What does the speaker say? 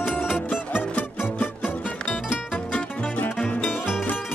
(no speech)